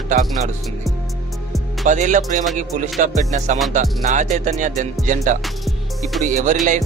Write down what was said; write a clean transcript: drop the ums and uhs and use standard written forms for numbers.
Talk నడుస్తుంది. 10 ఏళ్ల ప్రేమకి ఫుల్ స్టాప్ పెట్టిన సమంత, నాగ చైతన్య జంట ఇప్పుడు ఎవరి లైఫ్?